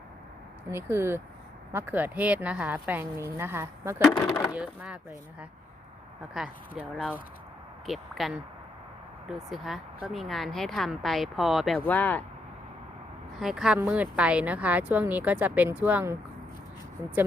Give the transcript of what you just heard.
อันนี้คือ มะเขือเทศนะคะ แปลงนี้นะคะมะเขือเทศจะเยอะมากเลยนะคะ เอาค่ะ เดี๋ยวเรา เก็บกัน ดูสิคะ ก็มีงานให้ทำไปพอแบบว่า ให้ค่ำมืดไปนะคะ ช่วงนี้ก็จะเป็นช่วง จะ